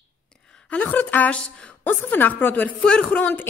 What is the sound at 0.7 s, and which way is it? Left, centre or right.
A woman's voice, centre.